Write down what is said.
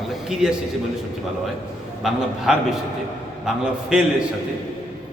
ক্রিয়ার শেষে বললে সবচেয়ে ভালো হয়, বাংলা ভার্বের সাথে, বাংলা ফেলের সাথে।